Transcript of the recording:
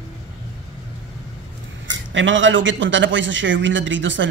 Ay mga kalugit, punta na po kayo sa Sherwin Ladrido sa